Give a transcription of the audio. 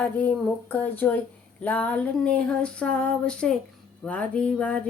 મુખ જોઈ લાલને હસાવશે, વારી વારી.